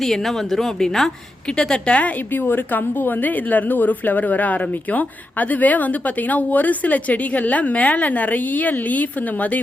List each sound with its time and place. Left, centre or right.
0.0 s a woman's voice: centre; by 9.6 s left